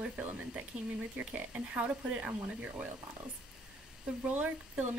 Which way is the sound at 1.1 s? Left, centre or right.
Right.